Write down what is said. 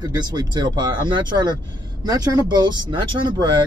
A good sweet potato pie. I'm not trying to boast, not trying to brag.